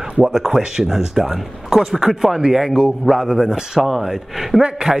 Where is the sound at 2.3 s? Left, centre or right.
Centre.